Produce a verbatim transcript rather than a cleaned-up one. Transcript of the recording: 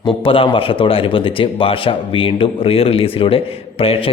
മുപ്പതാം വർഷത്തോടനുബന്ധിച്ച് ബാഷ വീണ്ടും റീ റിലീസിലൂടെ പ്രേക്ഷക.